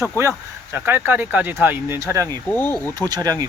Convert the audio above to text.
고요. 자, 깔깔이까지 다 있는 차량이고 오토 차량이고.